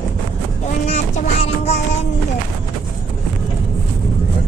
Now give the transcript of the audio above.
ഇവിടെ നിറച്ച് മരങ്ങളുണ്ട്.